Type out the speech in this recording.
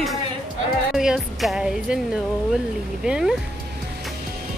Yes, guys, you know we're leaving.